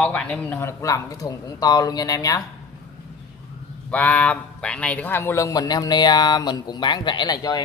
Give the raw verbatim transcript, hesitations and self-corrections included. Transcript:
Các bạn, nên mình cũng làm một cái thùng cũng to luôn nha anh em nhé. Và bạn này thì có hai mua lưng mình hôm nay mình cũng bán rẻ lại cho em.